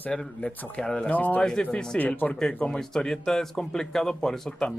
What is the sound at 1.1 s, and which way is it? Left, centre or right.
A man's voice, left.